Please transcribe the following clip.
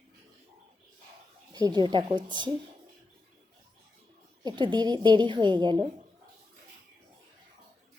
ভিডিওটা করছি। একটু দেরি দেরি হয়ে গেল।